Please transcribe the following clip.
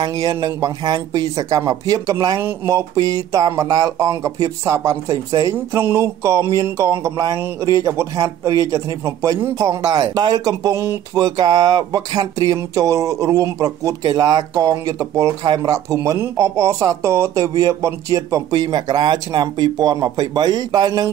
ងារនិងបង្ហាញពីសកម្មភាពកម្លាំងមកពីតាមបណ្ដាលអង្គភាពស្ថាប័នផ្សេងៗក្នុងនោះក៏មានកងកម្លាំងរាជអាវុធហត្ថរាជធានីភ្នំពេញផងដែរដែលកំពុងធ្វើការវឹកហាត់ត្រៀមចូលរួមប្រកួតកីឡាកងយុទ្ធពលខេមរភូមិន្ទអបអរសាទរទិវាបុណ្យជាតិ7មករាឆ្នាំ2023ដែលនឹង។